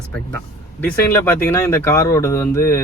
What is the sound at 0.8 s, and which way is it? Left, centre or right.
Speech, centre.